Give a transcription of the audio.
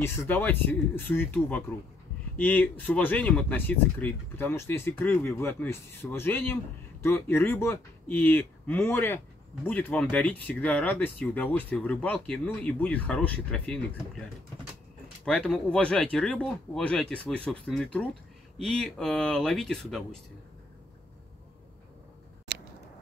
Не создавать суету вокруг. И с уважением относиться к рыбе. Потому что если к рыбе вы относитесь с уважением, то и рыба, и море будет вам дарить всегда радость и удовольствие в рыбалке, ну и будет хороший трофейный экземпляр. Поэтому уважайте рыбу, уважайте свой собственный труд и ловите с удовольствием.